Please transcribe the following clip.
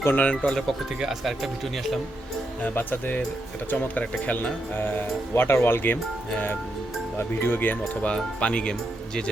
Corner and ওয়ার্ল্ডের পক্ষ থেকে আজকে আরেকটা ভিডিও নিয়ে আসলাম। বাচ্চাদের একটা চমৎকার একটা খেলনা, ওয়াটার ওয়াল গেম বা ভিডিও গেম অথবা পানি গেম, যে।